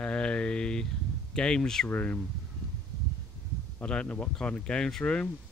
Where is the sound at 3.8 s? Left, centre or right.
Centre.